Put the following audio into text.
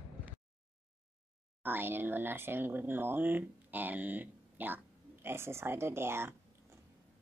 Einen wunderschönen guten Morgen. Ja, es ist heute der